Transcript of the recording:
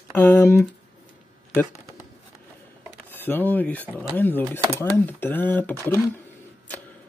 So, gehst du rein, so gehst du rein.